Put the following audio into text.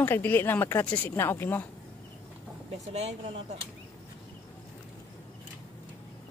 Kag dili lang mag-crutches ignaog nimo. Besolayan ko na lang to.